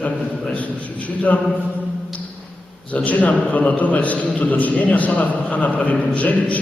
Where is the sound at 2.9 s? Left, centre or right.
Left.